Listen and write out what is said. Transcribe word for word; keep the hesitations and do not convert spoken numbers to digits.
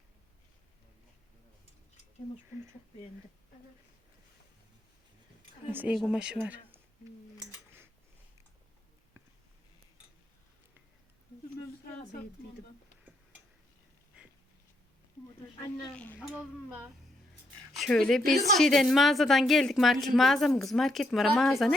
Emoş bunu çok beğendim. Nasıl iyi kumaşı var. Ben bir tane sattım ondan. Anne alalım mı? Şöyle biz şeyden mağazadan geldik, market mağaza mı kız, market mi mağaza ne?